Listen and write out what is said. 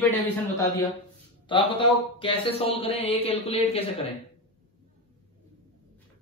पे डेविएशन बता दिया। तो आप बताओ कैसे सॉल्व करें, ए कैलकुलेट कैसे करें?